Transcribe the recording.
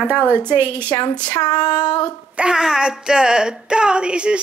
拿到了这一箱超大的，到底是？